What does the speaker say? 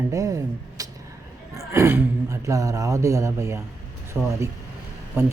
అంటే అట్లా రావద్దు కదా భయ్యా. సో అది కొంచెం.